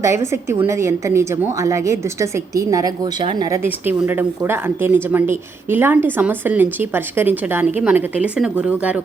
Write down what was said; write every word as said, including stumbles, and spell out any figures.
దైవశక్తి ఉన్నది ఎంత నిజమో అలాగే దుష్టశక్తి, నరఘోష, నరదిష్టి ఉండడం కూడా అంతే నిజమండి. ఇలాంటి సమస్యల నుంచి పరిష్కరించడానికి మనకు తెలిసిన గురువు గారు.